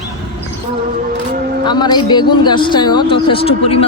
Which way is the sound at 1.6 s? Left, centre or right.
Centre.